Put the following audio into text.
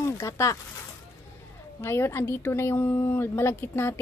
Gata. Ngayon, andito na yung malagkit natin.